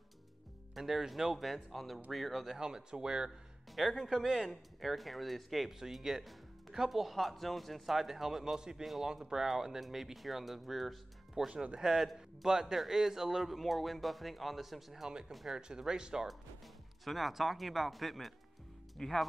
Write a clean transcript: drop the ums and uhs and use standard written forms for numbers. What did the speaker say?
And there is no vents on the rear of the helmet to where air can come in, air can't really escape. So you get a couple hot zones inside the helmet, mostly being along the brow and then maybe here on the rear portion of the head. But there is a little bit more wind buffeting on the Simpson helmet compared to the Racerstar. So now talking about fitment, you have